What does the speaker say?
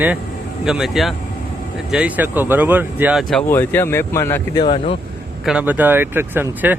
ગમે ત્યાં જઈ શકો, બરોબર? જ્યાં જવું હોય ત્યાં મેપમાં નાખી દેવાનું. ઘણા બધા એટ્રેક્શન છે.